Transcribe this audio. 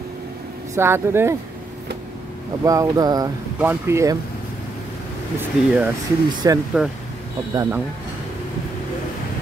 Saturday, about 1 p.m. It's the city center of Da Nang.